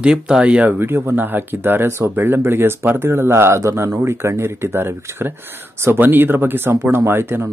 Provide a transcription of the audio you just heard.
ಸುದೀಪ್ ತಾಯಿಯ ವಿಡಿಯೋವನ್ನ ಹಾಕಿದ್ದಾರೆ. ಸೊ ಬೆಳ್ಳಂಬೆಳಗ್ಗೆ ಸ್ಪರ್ಧಿಗಳೆಲ್ಲ ಅದನ್ನ ನೋಡಿ ಕಣ್ಣೀರಿಟ್ಟಿದ್ದಾರೆ ವೀಕ್ಷಕರೇ. ಸೊ ಬನ್ನಿ, ಇದರ ಬಗ್ಗೆ ಸಂಪೂರ್ಣ ಮಾಹಿತಿಯನ್ನು.